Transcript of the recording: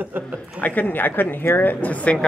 I couldn't hear it to sync.